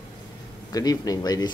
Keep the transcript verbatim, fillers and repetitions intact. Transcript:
Good evening, ladies.